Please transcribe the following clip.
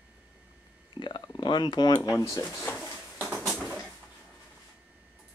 Got 1.16.